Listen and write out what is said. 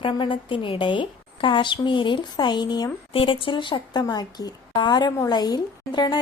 ആക്രമണത്തിനിടെ കാശ്മീരിൽ സൈന്യം തിരച്ചിൽ ശക്തമാക്കി. ബാരമുളയിൽ നിയന്ത്രണ